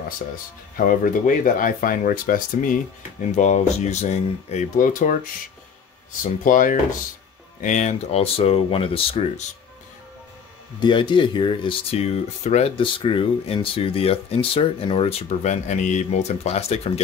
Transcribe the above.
Process. However, the way that I find works best to me involves using a blowtorch, some pliers, and also one of the screws. The idea here is to thread the screw into the insert in order to prevent any molten plastic from getting